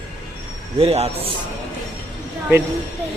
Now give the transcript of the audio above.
Very arts.